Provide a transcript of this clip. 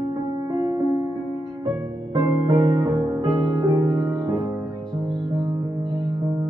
(no speech)